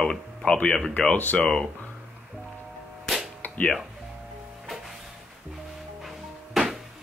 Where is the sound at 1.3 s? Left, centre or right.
Left.